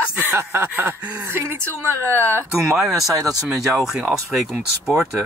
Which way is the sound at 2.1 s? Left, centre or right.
Left.